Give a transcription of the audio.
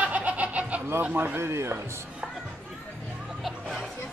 I love my videos.